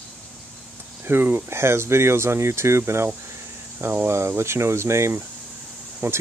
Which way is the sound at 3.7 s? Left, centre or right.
Right.